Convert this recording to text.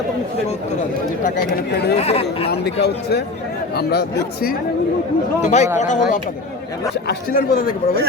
70,000। যে টাকা এখানে পেড হয়েছে, নাম লেখা হচ্ছে, আমরা দেখছি। তো ভাই, কটা হলো আপনাদের? আসছিলেন কোথা থেকে বড় ভাই?